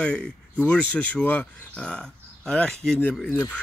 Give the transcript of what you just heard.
иурсасуа, арахьгьы инаԥшы.